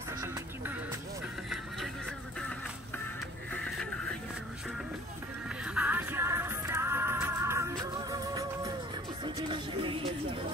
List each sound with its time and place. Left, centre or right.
3.5 s music: centre
5.8 s music: centre